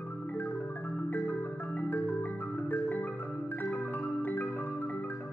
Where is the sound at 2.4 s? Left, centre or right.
Left.